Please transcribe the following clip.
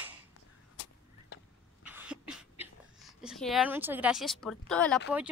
Les quiero dar muchas gracias por todo el apoyo.